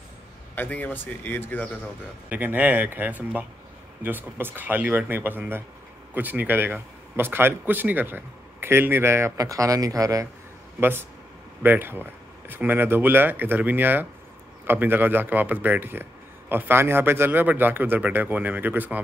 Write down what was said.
I think ये बस ये एज के साथ ऐसा होता है। लेकिन है एक है सिम्बा जो उसको बस खाली बैठना ही पसंद है, कुछ नहीं करेगा, बस खाली कुछ नहीं कर रहा है, खेल नहीं रहा है, अपना खाना नहीं खा रहा है, बस बैठा हुआ है। इसको मैंने उधर बुलाया, इधर भी नहीं आया, अपनी जगह जाके वापस बैठ गया। और फैन यहाँ पे चल रहा है बट जाके उधर बैठा है कोने में, क्योंकि इसको वहाँ।